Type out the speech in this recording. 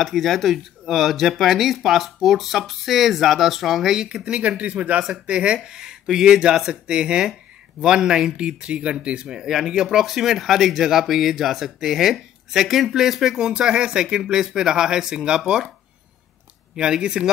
की जाए तो जापानीज पासपोर्ट सबसे ज़्यादा स्ट्रांग है। ये कितनी कंट्रीज में जा सकते हैं? तो ये जा सकते हैं 193 कंट्रीज में, यानी कि अप्रॉक्सीमेट हर एक जगह पे ये जा सकते हैं। सेकंड प्लेस पे कौन सा है? सेकंड प्लेस पे रहा है सिंगापुर, यानी कि।